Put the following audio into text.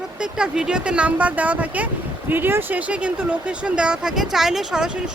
প্রত্যেকটা ভিডিওতে নাম্বার দেওয়া থাকে, ভিডিও শেষে কিন্তু লোকেশন দেওয়া থাকে, চাইলে সরাসরি।